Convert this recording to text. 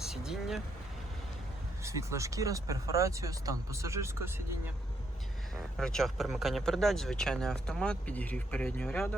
Сидіння, світла шкіра з перфорацією, стан пасажирського сидіння. Рычаг перемикання передач, звичайний автомат, підігрів переднього ряду.